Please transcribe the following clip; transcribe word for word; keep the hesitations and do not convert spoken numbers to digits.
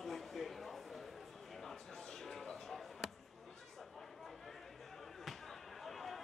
Not too much.